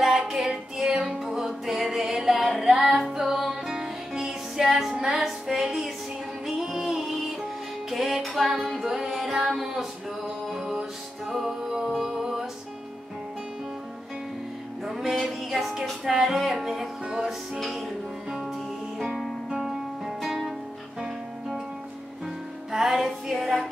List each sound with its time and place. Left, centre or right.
0.0 s music: centre
2.9 s music: centre
8.2 s female singing: centre
8.8 s music: centre
14.9 s music: centre
19.6 s music: centre
22.7 s music: centre